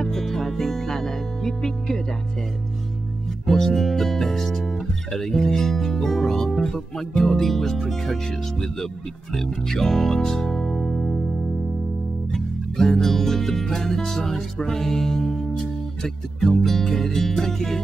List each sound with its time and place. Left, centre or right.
0.0 s music: centre
3.4 s speech: centre
12.3 s music: centre